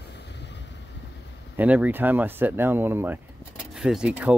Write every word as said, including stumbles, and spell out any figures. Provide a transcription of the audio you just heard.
And every time I set down one of my fizzy cold